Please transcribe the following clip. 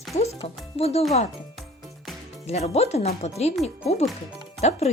Спуском будувати. Для роботи нам потрібні кубики та